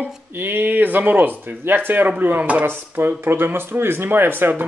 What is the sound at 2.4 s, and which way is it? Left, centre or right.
Sizzle, right.